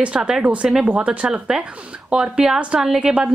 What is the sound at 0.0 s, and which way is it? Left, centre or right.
A woman's voice, centre.